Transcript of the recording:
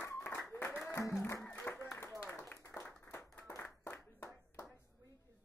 Yeah! Good friends of ours. Next week is.